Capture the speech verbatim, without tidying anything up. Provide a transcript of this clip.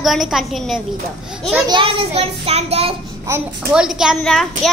Going to continue the video. So Vian is going to stand there and hold the camera.